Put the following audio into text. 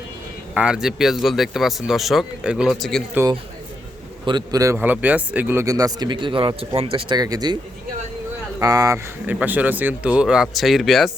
আর যে পেঁয়াজগুলো দেখতে পাচ্ছেন দর্শক, এগুলো হচ্ছে কিন্তু ফরিদপুরের ভালো পেঁয়াজ। এগুলো কিন্তু আজকে বিক্রি করা হচ্ছে 50 টাকা কেজি। আর এই পাশে রয়েছে কিন্তু রাজশাহীর পেঁয়াজ।